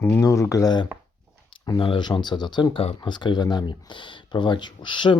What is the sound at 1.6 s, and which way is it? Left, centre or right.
Speech, left.